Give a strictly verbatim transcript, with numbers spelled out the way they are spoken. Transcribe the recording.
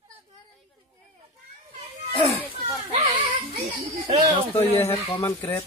दोस्तों ये है कॉमन क्रेप।